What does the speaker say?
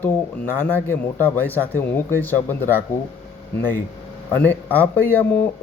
તો નાના કે મોટા ભાઈ સાથે હું કંઈ સંબંધ રાખું નહીં. અને આપૈયામાં.